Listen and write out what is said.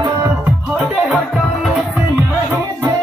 हटे हटाने से नहीं।